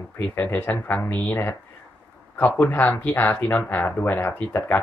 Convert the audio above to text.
Presentation ครั้งนี้นะฮะ ขอบคุณทางพี่อาร์ซีนอนอาร์ตด้วยนะครับ ที่จัดการ